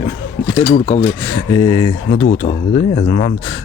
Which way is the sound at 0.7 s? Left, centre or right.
Left.